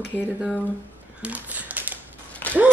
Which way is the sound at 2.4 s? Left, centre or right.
Left.